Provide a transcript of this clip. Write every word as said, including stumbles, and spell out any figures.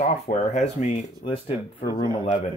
Software has me listed for room eleven.